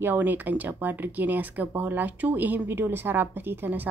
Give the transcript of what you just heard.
ያው እኔ ቀንጨባ አድርጌ ነው ያስገባሁላችሁ። ይህን ቪዲዮ ልሰራበት የተነሳ